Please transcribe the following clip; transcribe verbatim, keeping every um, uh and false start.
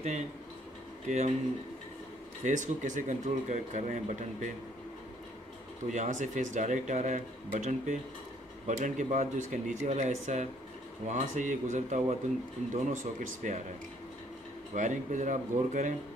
हैं कि हम फेस को कैसे कंट्रोल कर, कर रहे हैं बटन पे। तो यहाँ से फेस डायरेक्ट आ रहा है बटन पे। बटन के बाद जो इसका नीचे वाला हिस्सा है वहाँ से ये गुजरता हुआ तो इन दोनों सॉकेट्स पे आ रहा है। वायरिंग पे ज़रा आप गौर करें।